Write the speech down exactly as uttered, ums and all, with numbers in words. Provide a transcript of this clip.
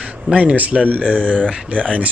እና ይህን ይመስላል ለአይነ።